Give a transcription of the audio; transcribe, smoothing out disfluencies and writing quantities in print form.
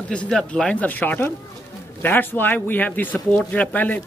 This is the lines are shorter. That's why we have the support. جیہڑا پہلے۔